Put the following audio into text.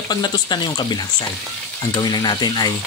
Pag natusta na yung kabilang side, ang gawin lang natin ay